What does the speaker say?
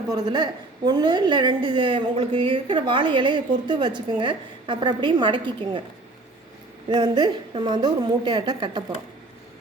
போகிறதுல 1 இல்லை 2 உங்களுக்கு இருக்கிற வாழை இலையை பொறுத்து வச்சுக்கோங்க. அப்புறம் அப்படியே மடக்கிக்குங்க. இதை வந்து நம்ம வந்து ஒரு மூட்டையாட்டம் கட்ட போகிறோம்.